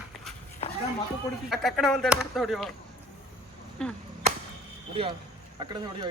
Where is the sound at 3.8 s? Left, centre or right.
Centre.